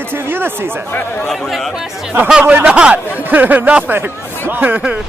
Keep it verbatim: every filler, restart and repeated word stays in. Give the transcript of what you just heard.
The two of you this season? Probably not. Probably not. Nothing.